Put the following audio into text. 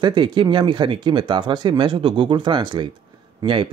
Εκεί μια μηχανική μετάφραση μέσω του Google Translate. Μια